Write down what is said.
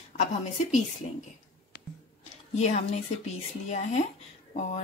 अब हम इसे पीस लेंगे। ये हमने इसे पीस लिया है और।